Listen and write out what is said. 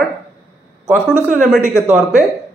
Constitutional remedy के तौर पे।